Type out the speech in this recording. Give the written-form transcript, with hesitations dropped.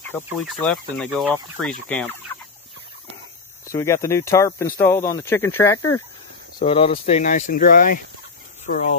A couple weeks left and they go off to freezer camp. So we got the new tarp installed on the chicken tractor, so it ought to stay nice and dry for all.